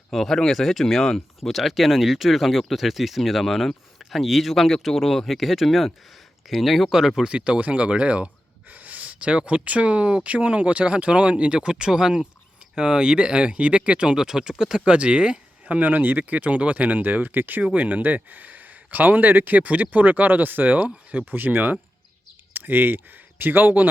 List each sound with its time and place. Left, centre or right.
0.1 s speech: centre
7.2 s speech: right
8.7 s speech: right; by 14.5 s centre
14.8 s speech: right
15.7 s speech: right
17.7 s a man's voice: right
19.6 s speech: right
21.2 s speech: right